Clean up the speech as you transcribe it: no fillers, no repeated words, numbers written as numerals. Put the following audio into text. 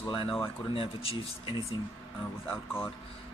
Well, I know I couldn't have achieved anything without God.